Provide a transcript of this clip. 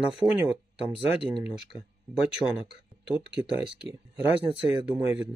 На фоне вот там сзади немножко бочонок, тот китайский. Разница, я думаю, видна.